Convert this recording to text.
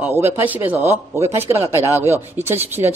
580에서 580g 가까이 나가고요. 2017년.